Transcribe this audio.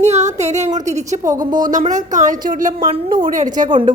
ഇനി ആ തിര അങ്ങോട്ട് തിരിച്ചു പോകുമ്പോൾ നമ്മുടെ കാൽച്ചുവട്ടിലെ മണ്ണ് കൂടി അടിച്ചാൽ കൊണ്ടു.